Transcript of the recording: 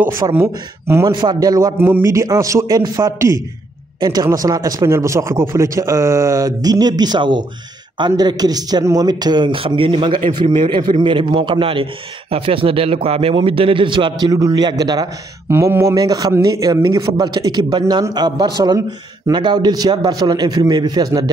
Forme mën faa delluwaat moom mii di Ansu Fati, international espagnol bu soqi ko fële ca Guinée Bissau. André Christian moom it xam ngeen ni ma nga infirmière bi moom xam naa ne fees na dell quoi, mais moom it dana dellusiwaat ci lu dul yàgg dara. Moom moomee nga xam ni mi ngi football ca équipe bañ naan Barcelone, na gaaw dellusiwaat Barcelone, infirmier bi fees na.